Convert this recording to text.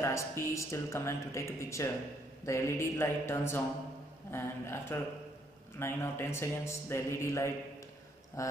Raspstill command to take a picture, the LED light turns on, and after 9 or 10 seconds the LED light